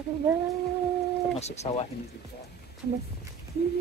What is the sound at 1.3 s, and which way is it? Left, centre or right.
Speech, left.